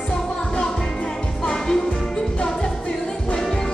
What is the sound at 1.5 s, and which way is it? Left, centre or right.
Music, centre.